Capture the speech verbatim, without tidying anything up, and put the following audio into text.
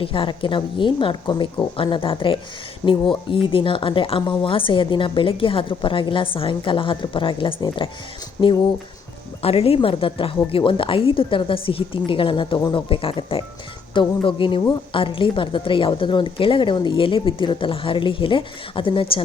ಪರಿಹಾರಕ್ಕೆ ನಾವು ಏನು ಮಾಡ್ಕೊಬೇಕು ಅನ್ನೋದಾದರೆ, ನೀವು ಈ ದಿನ ಅಂದರೆ ಅಮಾವಾಸ್ಯೆಯ ದಿನ ಬೆಳಗ್ಗೆ ಆದರೂ ಪರವಾಗಿಲ್ಲ, ಸಾಯಂಕಾಲ ಆದರೂ ಪರವಾಗಿಲ್ಲ ಸ್ನೇಹಿತರೆ, ನೀವು ಅರಳಿ ಮರದ ಹತ್ರ ಹೋಗಿ ಒಂದು ಐದು ಥರದ ಸಿಹಿ ತಿಂಡಿಗಳನ್ನು ತೊಗೊಂಡೋಗ್ಬೇಕಾಗತ್ತೆ. ತೊಗೊಂಡೋಗಿ ನೀವು ಅರಳಿ ಮರದ ಹತ್ರ ಯಾವುದಾದ್ರೂ ಒಂದು ಕೆಳಗಡೆ ಒಂದು ಎಲೆ ಬಿದ್ದಿರುತ್ತಲ್ಲ, ಅರಳಿ ಎಲೆ, ಅದನ್ನು ಚೆನ್ನಾಗಿ.